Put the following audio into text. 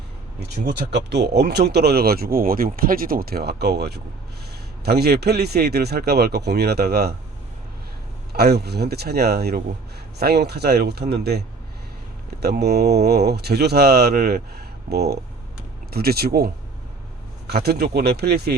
중고차 값도 엄청 떨어져 가지고 어디 팔지도 못해요. 아까워가지고. 당시에 팰리세이드를 살까 말까 고민하다가 아유 무슨 현대차냐 이러고 쌍용 타자 이러고 탔는데, 일단 뭐 제조사를 뭐 둘째치고 같은 조건의.